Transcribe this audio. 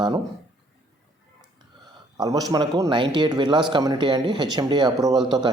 Almost మనకు 98 villas community అండి. HMDA అప్రూవల్తో.